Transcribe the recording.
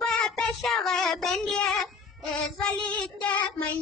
Ya pêcheur ebendi ezali te.